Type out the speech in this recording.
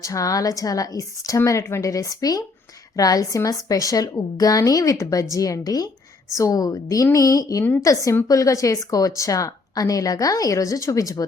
చాలా చాలా ఇష్టమైనటువంటి recipe Rayalaseema special uggani with bajji అండి. సో దీన్ని ఇంత సింపుల్గా చేసుకోవచ్చా అనేలాగా ఈరోజు చూపించబోతున్నాను.